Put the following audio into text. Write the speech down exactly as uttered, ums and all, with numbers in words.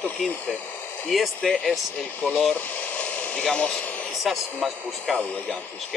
Quince. Y este es el color, digamos, quizás más buscado del Gunfish, que